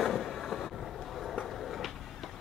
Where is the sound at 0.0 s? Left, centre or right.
Centre.